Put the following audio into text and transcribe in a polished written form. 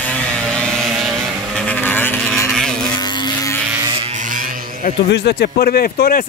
Ето виждате първия и втория.